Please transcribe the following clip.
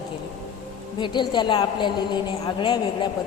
केले. भेटेल त्याला आपल्या लीलेने आगळ्या वेगळ्या.